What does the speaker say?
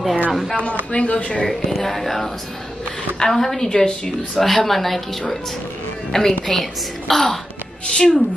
Down. I got my flamingo shirt and I got on some, I don't have any dress shoes, so I have my Nike shorts. I mean pants. Oh, shoes.